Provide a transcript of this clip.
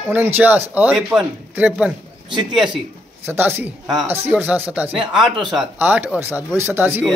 49 और 53 53 87। 87। हाँ। 80 और 7 87। नहीं, 8 और 7। 8 और 7 वही 87।